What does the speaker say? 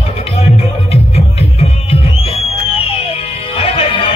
अरे.